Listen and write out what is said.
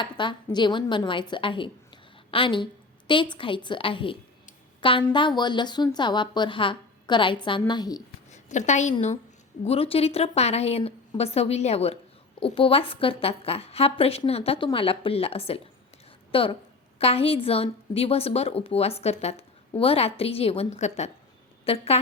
टाकता जेवण बनवायचं आहे आणि तेच खायचं आहे. कांदा व लसूणचा वापर हा करायचा नाही. तर ताईंनो, गुरुचरित्र पारायण बसविल्यावर उपवास करतात का, हा प्रश्न आता तुम्हाला पडला असेल. तर काही जण दिवसभर उपवास करतात व रात्री जेवण करतात, तर काही.